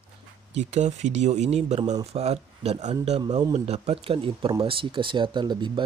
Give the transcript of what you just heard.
Jika video ini bermanfaat dan Anda mau mendapatkan informasi kesehatan lebih baik,